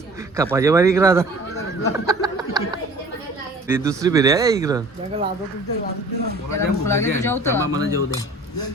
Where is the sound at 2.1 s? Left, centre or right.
Centre.